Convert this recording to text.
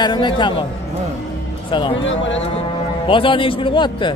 Yarimdan kam bor. Salom. Bozor nechi pul qilyapti?